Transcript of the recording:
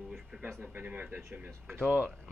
Вы же прекрасно понимаете, о чем я спросил. Кто?